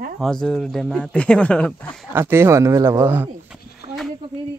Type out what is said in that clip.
हजुर डेमा, त्यही भन्नु बेला भयो। अहिलेको फेरि।